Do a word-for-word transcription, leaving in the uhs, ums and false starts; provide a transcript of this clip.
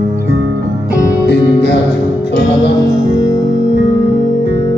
In that Canada.